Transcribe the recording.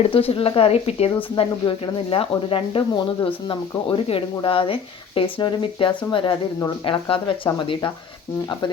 എടുത്തു വെച്ചിട്ടുള്ള കറി പിറ്റേ ദിവസം തന്നെ ഉപയോഗിക്കണമെന്നില്ല. ഒരു 2-3 ദിവസം നമുക്ക് ഒരു കേടും കൂടാതെ ടേസ്റ്റിനൊരു വ്യത്യാസം വരാതെ ഇരുന്നോളും. ഇളക്കാതെ വെച്ചാൽ മതി കേട്ടോ. അപ്പോൾ.